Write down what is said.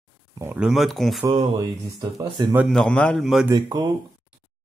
Bon, le mode confort n'existe pas, c'est mode normal, mode éco.